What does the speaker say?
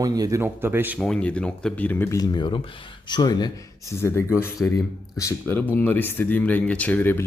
17.5 mi 17.1 mi bilmiyorum. Şöyle size de göstereyim ışıkları. Bunları istediğim renge çevirebiliyorum.